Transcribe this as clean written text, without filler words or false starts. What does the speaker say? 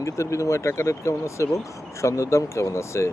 রিঙ্গিতের বিনিময়ে টাকা রেট কেমন আছে এবং স্বর্ণের দাম কেমন আছে।